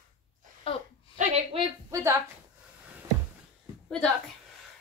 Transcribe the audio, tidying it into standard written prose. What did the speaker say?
Oh, okay, we're duck. We're duck.